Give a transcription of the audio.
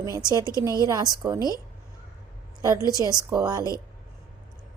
చేతికి నెయ్యి రాసుకొని లడ్లు చేసుకోవాలి.